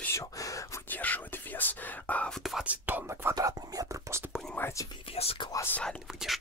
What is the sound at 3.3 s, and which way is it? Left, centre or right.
Whispering, right.